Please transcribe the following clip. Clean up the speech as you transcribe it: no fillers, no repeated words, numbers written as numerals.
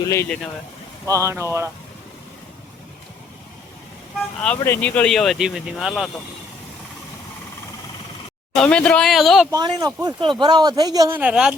લઈ લઈને હવે વાહનો વાળા આપણે નીકળીએ હવે ધીમે ધીમે. હાલો તો મિત્રો, અહીંયા જો પાણીનો પુષ્કળ ભરાવો થઈ ગયો છે ને રાત.